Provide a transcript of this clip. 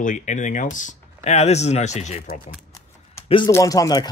Anything else? Yeah, this is an OCG problem. This is the one time that I